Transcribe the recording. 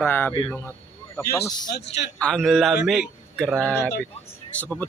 Grabe mga kapangs. Ang lamig. Grabe. So papunta